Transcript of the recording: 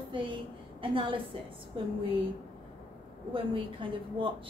The analysis when we kind of watch.